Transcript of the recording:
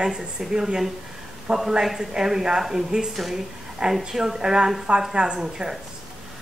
Against a civilian populated area in history and killed around 5,000 Kurds.